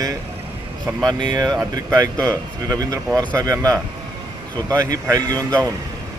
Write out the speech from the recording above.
सन्माननीय अतिरिक्त आयुक्त श्री रवींद्र पवार साहेब यांना स्वतः ही फाईल घेऊन जाऊन.